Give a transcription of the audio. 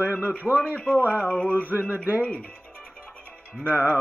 Than the 24 hours in the day. Now.